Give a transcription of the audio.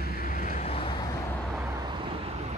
(no speech)